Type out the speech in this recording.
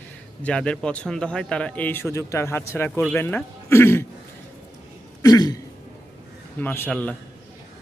যাদের পছন্দ হয় তারা এই সুযোগটা আর হাতছাড়া করবেন না। মাশাল্লাহ।